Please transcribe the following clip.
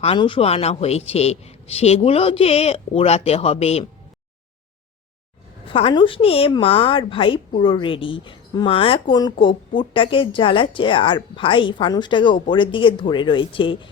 ফানুসও আনা হয়েছে, সেগুলো যে ওড়াতে হবে। ফানুস নিয়ে মা আর ভাই পুরো রেডি। মা এখন কর্পূরটাকে জ্বালাচ্ছে আর ভাই ফানুসটাকে ওপরের দিকে ধরে রয়েছে।